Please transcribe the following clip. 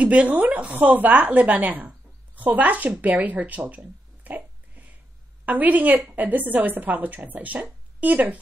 Chova lebaneha. Chova should bury her children. Okay? I'm reading it, and this is always the problem with translation. Either